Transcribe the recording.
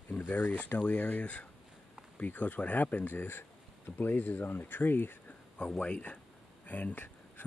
In the various snowy areas, because what happens is the blazes on the trees are white and